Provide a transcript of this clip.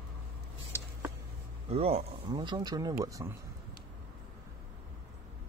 Ja, haben wir schon schöne Wurzeln.